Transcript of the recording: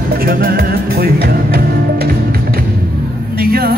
Ko'mib qo'yganman.